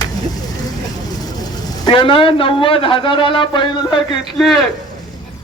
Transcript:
त्यानं 90,000ला बैल घेतली.